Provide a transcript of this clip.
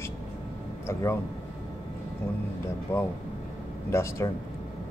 Aground on the bow, the stern.